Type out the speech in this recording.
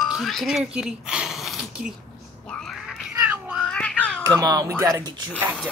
Kitty, come here, kitty. Kitty, kitty. Come on, we got to get you active.